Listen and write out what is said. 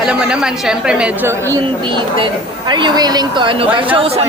Alam mo naman, syempre medyo indie din. Are you willing to ano ba, show some